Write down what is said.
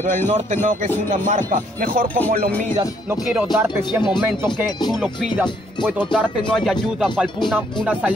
Pero el norte no, que es una marca, mejor como lo midas. No quiero darte si es momento que tú lo pidas. Puedo darte, no hay ayuda, pa'l puna una salida.